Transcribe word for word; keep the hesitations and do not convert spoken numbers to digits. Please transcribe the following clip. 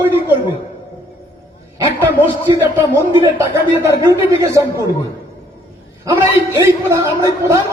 তৈরি করবে, একটা মসজিদ, একটা মন্দিরের টাকা দিয়ে তার বিউটিফিকেশন করবে। আমরা এই এই প্রধান আমরা এই প্রধান।